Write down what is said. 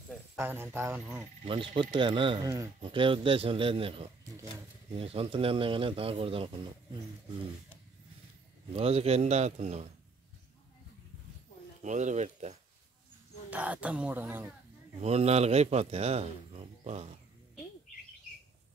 నేను తాగను. మనస్ఫూర్తిగానా? ఇంకే ఉద్దేశం లేదు నీకు? నీ సొంత నిర్ణయంగానే తాగకూడదు అనుకున్నావు. రోజుకి ఎన్ని తాగుతున్నావు? మొదలు పెడితే తాత 3 4. 3 4 అయిపోతాయా? అబ్బా.